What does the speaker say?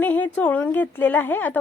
हे चोळून घेतलेलं आहे. आता.